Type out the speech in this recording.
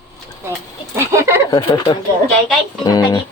Kay.